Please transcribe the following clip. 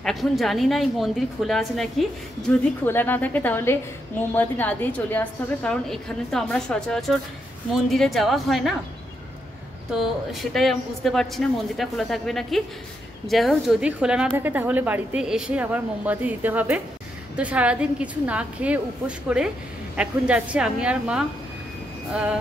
এখন জানি না এই মন্দির খোলা আছে নাকি, যদি খোলা না থাকে তাহলে মোমবাতি না দিয়ে চলে আসতে হবে, কারণ এখানে তো আমরা সচরাচর মন্দিরে যাওয়া হয় না, তো সেটাই আমি বুঝতে পারছি না মন্দিরটা খোলা থাকবে নাকি। যাই হোক, যদি খোলা না থাকে তাহলে বাড়িতে এসে আবার মোমবাতি দিতে হবে। তো সারাদিন কিছু না খেয়ে উপোস করে এখন যাচ্ছি আমি আর মা।